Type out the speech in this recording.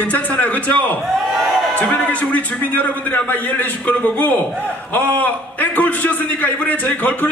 괜찮잖아요, 그렇죠? 주변에 계신 우리 주민 여러분들이 아마 이해를 해주실 거로 보고 앵콜 주셨으니까 이번에 저희 걸크러쉬.